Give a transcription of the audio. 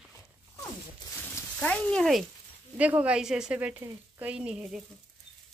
कहीं नहीं है। देखो गाइस, ऐसे बैठे हैं, कहीं नहीं है देखो।